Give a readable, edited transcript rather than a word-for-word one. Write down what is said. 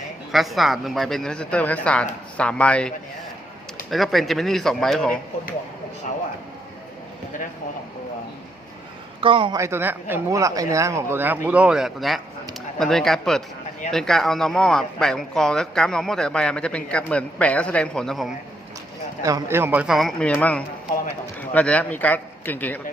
คาสซาดหนึ่งใบเป็นเซนเตอร์คาสซาดสามใบ แล้วก็เป็นเจมินี่สองใบผม คนห่วงของเขาอ่ะ มันจะได้คอสองตัว ก็ไอตัวเนี้ยไอมูละไอเนี้ยผมตัวเนี้ยมูโดเนี่ยตัวเนี้ยมันเป็นการเปิดเป็นการเอา normal อะแปะองค์กรแล้วการ์ด normal แต่ละใบอะมันจะเป็นการเหมือนแปะแล้วแสดงผลนะผมแต่ผมบอกให้ฟังว่ามีอะไรบ้าง คอมาใหม่สองตัว เราจะมีการ์ดเก่งๆ